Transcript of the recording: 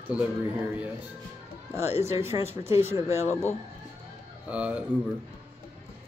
Delivery here, yes. Is there transportation available? Uber.